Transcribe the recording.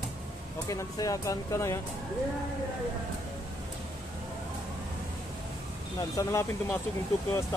Oke, nanti saya akan ke sana ya. Nah, di sanalah pintu masuk untuk ke